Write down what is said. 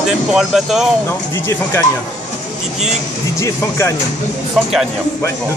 Idem pour Albator? Non, Didier Fancagne. Didier Fancagne. Fancagne. Ouais, le